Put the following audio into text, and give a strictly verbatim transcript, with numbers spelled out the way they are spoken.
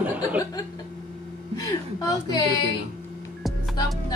Okay. Stop na.